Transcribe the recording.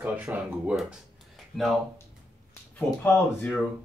Triangle works. Now, for power of 0,